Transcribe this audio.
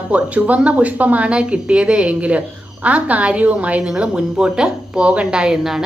അപ്പോൾ ചുവന്ന പുഷ്പമാണ് കിട്ടിയത് എങ്കിൽ ആ കാര്യവുമായി നിങ്ങൾ മുൻപോട്ട് പോകണ്ട എന്നാണ്.